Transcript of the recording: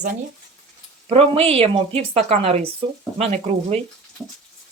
Промиємо пів стакана рису, в мене круглий.